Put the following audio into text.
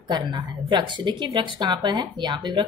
करना है। वृक्ष, देखिए वृक्ष कहाँ पर है, यहाँ पे वृक्ष।